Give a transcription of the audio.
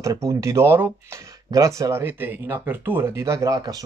Tre punti d'oro, grazie alla rete in apertura di Da Graca su